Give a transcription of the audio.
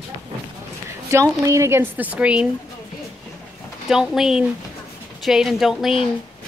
Don't lean against the screen. Don't lean. Jaden, don't lean.